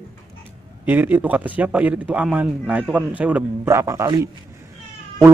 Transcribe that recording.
Irit itu kata siapa irit itu aman? Nah itu kan saya udah berapa kali.